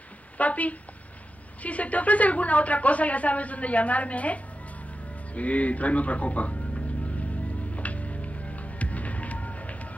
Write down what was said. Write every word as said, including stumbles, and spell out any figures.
Papi, si se te ofrece alguna otra cosa, ya sabes dónde llamarme, ¿eh? Sí, tráeme otra copa.